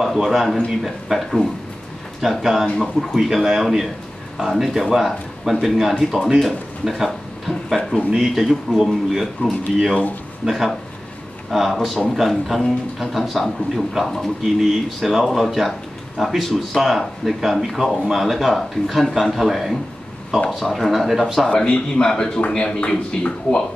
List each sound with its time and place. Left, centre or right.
0.0 s speech: centre
21.5 s speech: left